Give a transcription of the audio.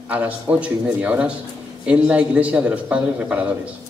A las 8:30 horas en la Iglesia de los Padres Reparadores.